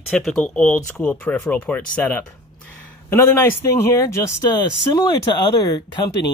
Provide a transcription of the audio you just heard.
Typical old school peripheral port setup. Another nice thing here, just similar to other companies.